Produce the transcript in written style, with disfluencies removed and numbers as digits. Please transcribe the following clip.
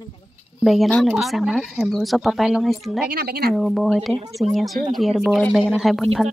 বেঙেনাও লাগিছে আমাৰ, এইবোৰ চব পাপাই লগাইছিলে আৰু বৌ সৈতে ছিঙি আছোঁ, যিহেতু বৌয়ে বেঙেনা খাই বহুত ভাল।